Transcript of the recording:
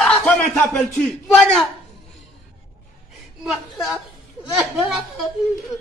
Comment t'appelles-tu? Bana. Bana.